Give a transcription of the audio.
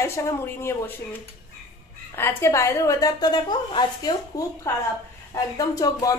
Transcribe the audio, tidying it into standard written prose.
সঙ্গে মুড়ি নিয়ে বসিনি। আজকে বাইরের ওয়েদারটা দেখো, আজকেও খুব খারাপ, একদম চোখ বন্ধ।